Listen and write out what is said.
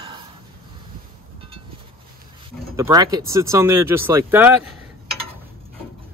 The bracket sits on there just like that.